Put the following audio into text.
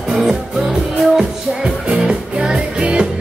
It's up on your check. Gotta get.